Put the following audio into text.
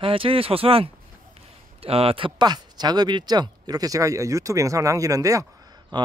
저희 소소한 텃밭 작업 일정 이렇게 제가 유튜브 영상을 남기는데요.